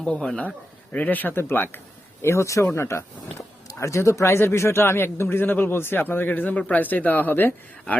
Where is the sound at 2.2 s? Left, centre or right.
Left.